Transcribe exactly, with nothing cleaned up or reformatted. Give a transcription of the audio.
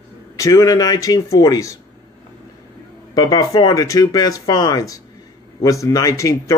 Two in the nineteen forties. But by far the two best finds was the nineteen thirties.